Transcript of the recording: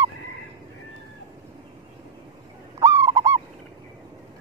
(no speech)